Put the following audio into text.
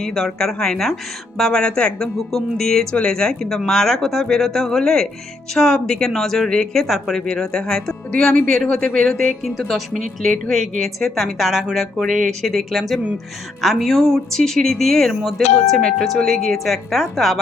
দরকার হয় না। বাবারা তো একদম হুকুম দিয়ে চলে যায়, কিন্তু মারা কোথাও বেরোতে হলে সব দিকে নজর রেখে তারপরে বেরোতে হয়। তো যদিও আমি বের হতে বেরোতে কিন্তু 10 মিনিট লেট হয়ে গিয়েছে। তা আমি তাড়াহুড়া করে এসে দেখলাম যে আমিও উঠছি সিঁড়ি দিয়ে, এর মধ্যে হচ্ছে মেট্রো চলে গিয়েছে একটা। তো আবার।